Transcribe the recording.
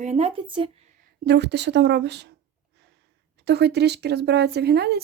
Генетиці. Друг, ти що там робиш? Хто хоч трішки розбирається в генетиці,